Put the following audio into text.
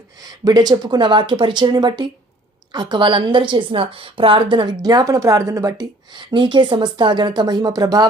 బిడ్డ చెప్పుకున్న వాక్య పరిచర్యని బట్టి, అక్క వాళ్ళందరూ చేసిన ప్రార్థన విజ్ఞాపన ప్రార్థన బట్టి నీకే సమస్త ఘనత మహిమ ప్రభావం.